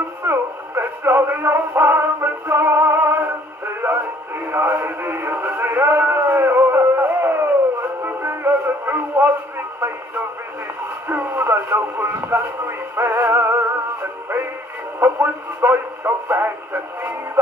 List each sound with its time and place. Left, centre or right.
0.2 s synthetic singing: right
4.5 s speech: right
4.8 s music: right
11.1 s speech: right
15.0 s speech: right